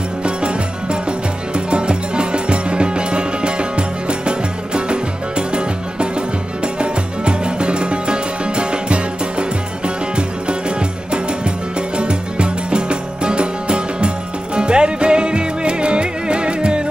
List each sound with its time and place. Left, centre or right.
0.2 s music: right
6.8 s music: right
12.0 s music: right